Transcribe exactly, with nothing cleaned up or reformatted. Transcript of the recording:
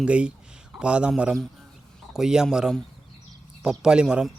முருங்கை, பாதாம் மரம், கொய்யா மரம், பப்பாளி மரம்.